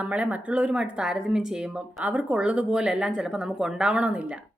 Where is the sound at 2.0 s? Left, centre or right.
Right.